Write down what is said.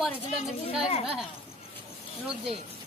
हमारे तो डंगर बिछाए खड़ा है रोजे।